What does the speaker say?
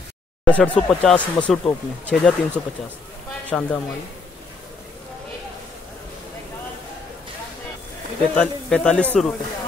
6550 मसूर टॉप में 6350, शानदार माल। 4500 रुपये।